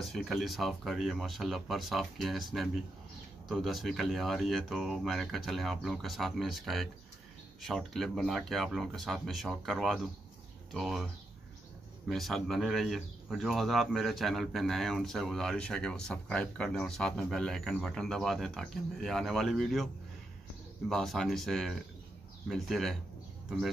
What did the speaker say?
10वीं कली साफ़ कर रही है माशाल्लाह, पर साफ़ किए हैं इसने भी, तो 10वीं कली आ रही है। तो मैंने कहा चलें आप लोगों के साथ में इसका एक शॉर्ट क्लिप बना के आप लोगों के साथ में शौक़ करवा दूँ, तो मेरे साथ बने रहिए। और जो हज़रात मेरे चैनल पे नए हैं उनसे गुजारिश है कि वो सब्सक्राइब कर दें और साथ में bell icon button दबा दें ताकि मेरी आने वाली वीडियो बआसानी से मिलती रहे। तो मेरे।